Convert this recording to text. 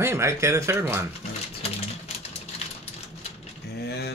He might get a third one. 13. And.